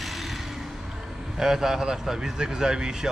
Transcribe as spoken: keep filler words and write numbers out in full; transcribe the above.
Evet arkadaşlar, biz de güzel bir iş yaptık.